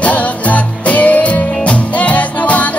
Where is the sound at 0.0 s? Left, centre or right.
Left.